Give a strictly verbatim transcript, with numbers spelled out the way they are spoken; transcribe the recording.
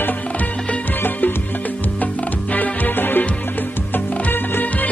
(no speech)